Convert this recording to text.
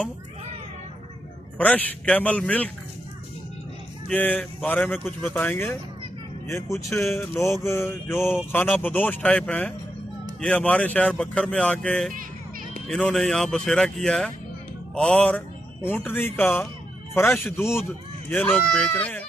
हम fresh camel milk के बारे में कुछ बताएंगे। ये कुछ लोग जो खाना बदोश टाइप हैं, ये हमारे शहर भक्कर में आके इन्होंने यहाँ बसेरा किया है और ऊँटनी का फ्रेश दूध ये लोग बेच रहे हैं।